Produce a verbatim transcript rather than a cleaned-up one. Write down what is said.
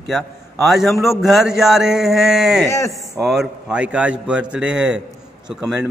क्या आज हम लोग घर जा रहे हैं। Yes. और भाई का आज बर्थडे है, सो कमेंट।